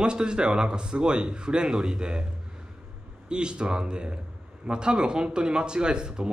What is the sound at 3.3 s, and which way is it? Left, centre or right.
Speech, right.